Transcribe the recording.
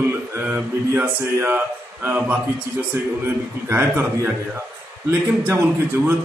Media से या बाकी चीज़ों से उन्हें बिल्कुल गायब कर दिया गया। लेकिन जब उनकी ज़रूरत।